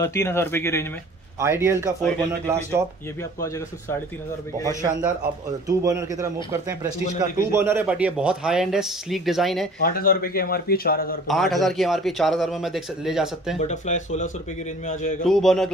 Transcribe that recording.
3000 रुपए की रेंज में। आइडियल का 4 burner glass top, ये भी आपको आ जाएगा सिर्फ 3500 रुपए। बहुत शानदार। अब 2 बर्नर की तरफ मूव करते हैं। प्रेस्टीज का 2 बर्नर है, बट ये बहुत हाई एंड है, स्लीक डिजाइन है। 8000 रुपए की MRP है, 4000 रुपए। 8000 की MRP, 4000 में ले जा सकते हैं। बटरफ्लाई 1600 रुपए की रेंज में आ जाएगा। 2 बर्नर।